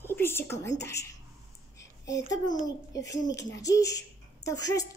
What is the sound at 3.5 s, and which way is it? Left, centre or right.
A woman's voice, centre.